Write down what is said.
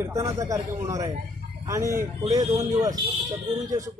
कीर्तनाचा कार्यक्रम होणार आहे आणि पुढे 2 दिवस सद्गुरूंचे.